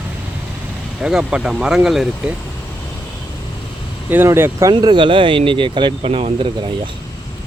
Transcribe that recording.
ஏகப்பட்ட மரங்கள் இருக்குது. இதனுடைய கன்றுகளை இன்றைக்கி கலெக்ட் பண்ண வந்திருக்கிறேன் ஐயா.